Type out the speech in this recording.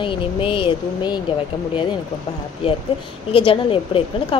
இனிமேல் எதுவுமே இங்கே வைக்க முடியாது. எனக்கு ரொம்ப ஹாப்பியாக இருக்குது. இங்கே ஜன்னல் எப்படி இருக்குன்னு.